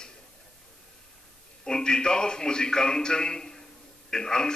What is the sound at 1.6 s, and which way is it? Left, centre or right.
A man's voice, left.